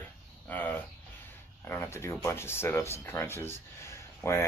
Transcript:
I don't have to do a bunch of sit-ups and crunches. When